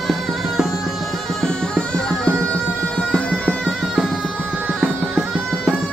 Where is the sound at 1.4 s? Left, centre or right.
Centre.